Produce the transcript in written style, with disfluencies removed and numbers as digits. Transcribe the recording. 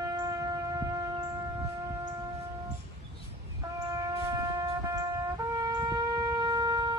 (no speech)